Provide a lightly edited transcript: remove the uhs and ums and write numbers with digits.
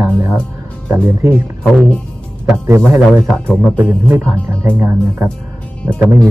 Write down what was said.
านแล้ว แต่เหรียญที่เขา จัดเตรียมไว้ให้เราได้สะสมมาเป็นเหรียญที่ไม่ผ่านการใช้งานนะครับ จะไม่มี